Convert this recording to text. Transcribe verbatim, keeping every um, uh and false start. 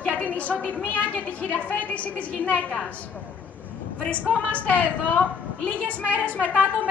Για την ισοτιμία και τη χειραφέτηση της γυναίκας. Βρισκόμαστε εδώ λίγες μέρες μετά το